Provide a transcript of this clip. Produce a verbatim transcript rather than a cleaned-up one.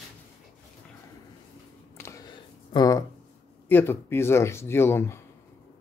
Этот пейзаж сделан.